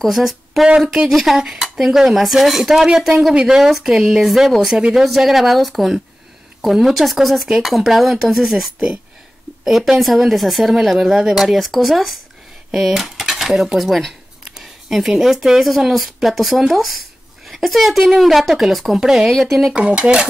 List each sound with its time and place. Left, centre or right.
0.0 s speech: centre
19.7 s speech: right